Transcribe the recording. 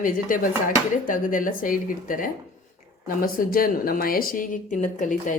Vegetables ಹಾಕಿದ್ರೆ ತೆಗೆದೆಲ್ಲ ಸೈಡ್ಗೆ ಇಡ್ತಾರೆ. ನಮ್ಮ ಸುಜನ್, ನಮ್ಮ ಯಶ್ ಈಗ ತಿನ್ನೋದು ಕಲಿತಾ.